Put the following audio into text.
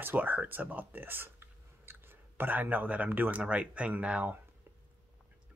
That's what hurts about this. But I know that I'm doing the right thing now.